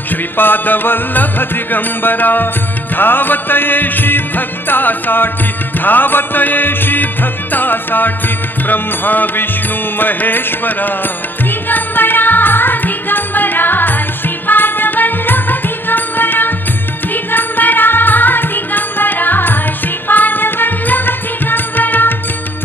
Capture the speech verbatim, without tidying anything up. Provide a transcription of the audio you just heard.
Shripad Vallabh Digambara. धावत येशी भक्तासाठी, धावत येशी भक्तासाठी, ब्रह्मा विष्णू महेश्वरा. दिगंबरा दिगंबरा श्रीपाद वल्लभ दिगंबरा. दिगंबरा दिगंबरा श्रीपाद वल्लभ दिगंबरा.